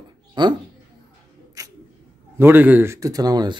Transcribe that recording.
ಹಾಂ ನೋಡಿ, ಎಷ್ಟು ಚೆನ್ನಾಗಿ.